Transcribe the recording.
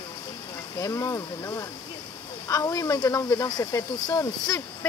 Vraiment, Vietnam. Ah oui, maintenant, Vietnam, c'est fait tout seul. Super.